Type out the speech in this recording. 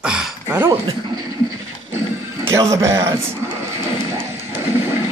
I don't... Kill the bears!